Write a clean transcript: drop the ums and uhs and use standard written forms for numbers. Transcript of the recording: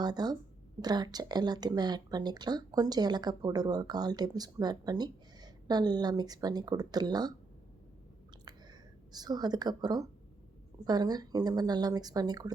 பாதாம், திராட்சை எல்லாத்தையுமே ஆட் பண்ணிக்கலாம். கொஞ்சம் ஏலக்காய் பவுடர் ஒரு 1/4 table spoon add பண்ணி நல்லா மிக்ஸ் பண்ணி கொடுத்துடலாம். ஸோ அதுக்கப்புறம் பாருங்கள், இந்த மாதிரி நல்லா மிக்ஸ் பண்ணி.